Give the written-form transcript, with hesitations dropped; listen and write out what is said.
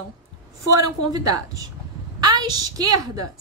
Foram convidados. À esquerda,